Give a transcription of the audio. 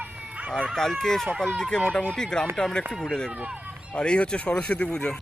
আর কালকে সকাল দিকে মোটামুটি গ্রামটা আমরা একটু ঘুরে দেখব। আর এই হচ্ছে সরস্বতী পুজো।